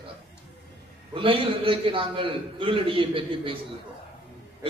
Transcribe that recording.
உண்மையில் இன்றைக்கு நாங்கள் கீழடியை பற்றி பேசுகின்றோம்.